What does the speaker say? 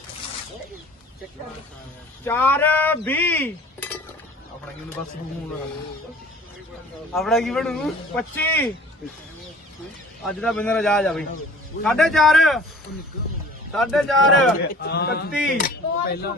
4 20۔ اپنا کی بس ہن، اپنا کی بنو؟ 25۔ اج دا ونر آزاد آ بھئی۔ 4.5، 4.5، 31۔